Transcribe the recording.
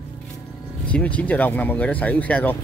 99 triệu đồng là mọi người đã sở hữu xe rồi.